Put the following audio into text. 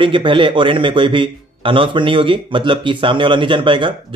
के पहले और एंड में कोई भी अनाउंसमेंट नहीं होगी, मतलब कि सामने वाला नहीं जान पाएगा।